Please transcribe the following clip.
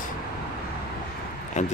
And